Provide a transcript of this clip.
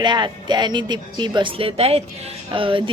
आत्या आणि दिप्पी बसलेत आहेत.